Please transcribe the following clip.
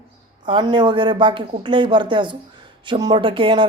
अन्य वगैरे बाकी कुठल्याही भरत्या असो, 100% येणार.